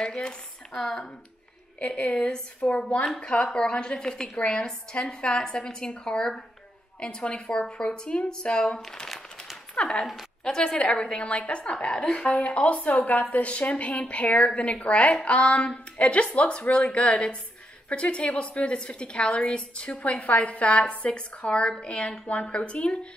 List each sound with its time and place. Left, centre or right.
0.0 s a woman's voice: left
1.8 s a woman's voice: left
2.0 s a woman's voice: centre
12.4 s a woman's voice: left